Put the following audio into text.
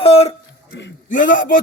2025।